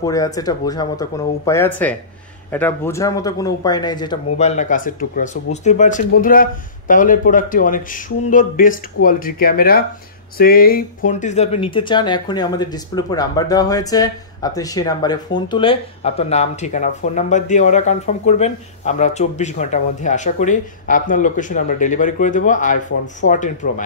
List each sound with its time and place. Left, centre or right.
0.0 s speech: centre